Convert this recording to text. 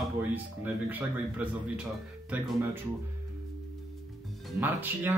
Boisku największego imprezowicza tego meczu, Marciniaka.